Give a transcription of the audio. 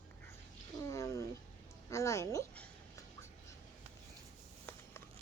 อร่อยไหม?